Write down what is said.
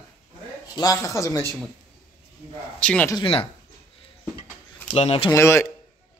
लाथा खाजोबनायसोमोन। थिग नाथारफिना लाना थांलायबाय।